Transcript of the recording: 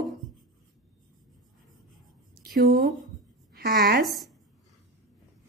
Cube has.